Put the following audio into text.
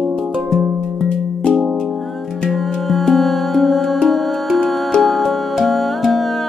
(no speech)